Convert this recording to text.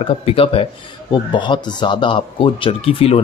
का पिकअप है वो बहुत ज़्यादा आपको जर्की फील होने।